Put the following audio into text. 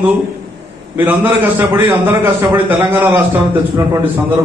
మీరందరూ కష్టపడి, అందరూ కష్టపడి తెలంగాణ రాష్ట్రాన్ని తెచ్చుకున్నటువంటి సందర్భం.